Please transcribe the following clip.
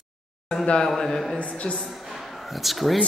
Sundial in it. It's just... That's great.